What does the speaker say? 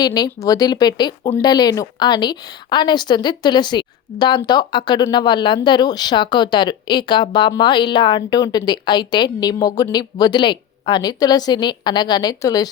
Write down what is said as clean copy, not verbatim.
వదిలిపెట్టి ఉండలేను అని అనేస్తుంది తులసి. దాంతో అక్కడున్న వాళ్ళందరూ షాక్ అవుతారు. ఇక బామ్మ ఇలా అంటూ ఉంటుంది, అయితే నీ మొగుడిని వదిలేయ్ అని తులసిని అనగానే తులసి.